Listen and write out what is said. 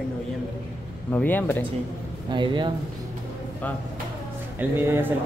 En noviembre. ¿Noviembre? Sí. Ay, Dios. Pa. El video es el